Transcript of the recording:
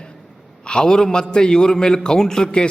ಅವರು ಮತ್ತೆ ಇವ್ರ ಮೇಲೆ ಕೌಂಟರ್ ಕೇಸ್.